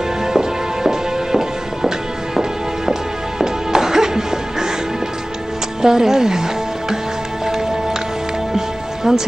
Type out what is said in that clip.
Բարև։ Ոնց։